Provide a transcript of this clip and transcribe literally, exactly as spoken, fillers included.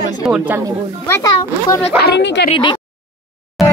बोल, चल नहीं बोल। बताओ। अरे नहीं कर रही, देख।